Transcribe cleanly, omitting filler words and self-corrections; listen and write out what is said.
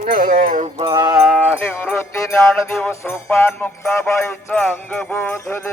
निवृत्ती ज्ञानदेव सोपान मुक्ताबाईचा अंग बोधले.